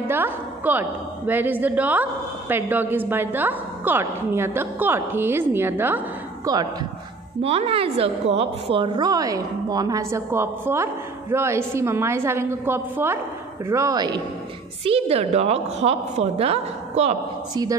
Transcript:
The cot. Where is the dog? Pet dog is by the cot, near the cot. He is near the cot. Mom has a cop for Roy. Mom has a cop for Roy. See, Mama is having a cop for Roy. See the dog hop for the cop. See the